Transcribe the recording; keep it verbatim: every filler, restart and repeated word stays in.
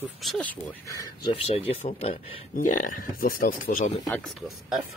W przeszłość, że wszędzie są te. Nie, został stworzony Actros F.